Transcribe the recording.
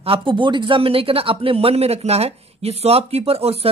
आपको board exam में नहीं करना, अपने मन में रखना है। ये शॉपकीपर और।